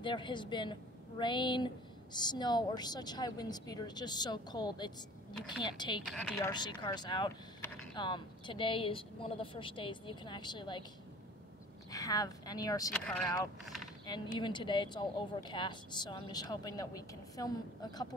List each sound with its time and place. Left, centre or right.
0.0 s speech: centre
6.0 s speech: centre
6.5 s speech: centre
11.9 s speech: centre